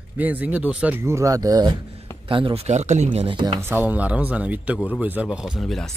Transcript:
Benzinga, do'stlar, yuradi. Tonirovka qilingan ekan. Salonlarimiz mana bitta ko'rib o'zlar bahosini berasiz.